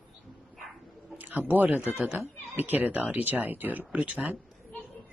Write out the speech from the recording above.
Ha, bu arada da bir kere daha rica ediyorum. Lütfen.